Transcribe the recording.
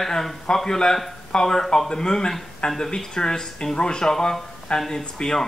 Popular power of the movement and the victories in Rojava and its beyond.